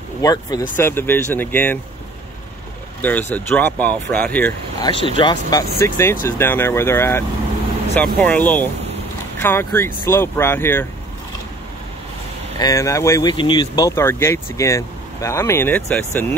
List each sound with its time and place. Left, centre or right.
0.2 s speech: centre
3.0 s speech: centre
12.5 s speech: centre